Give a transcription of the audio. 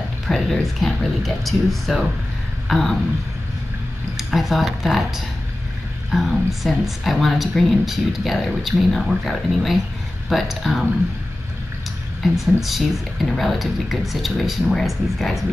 Predators can't really get to. So I thought that since I wanted to bring in two together, which may not work out anyway, but and since she's in a relatively good situation, whereas these guys would